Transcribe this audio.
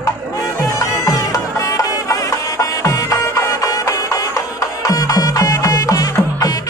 (no speech)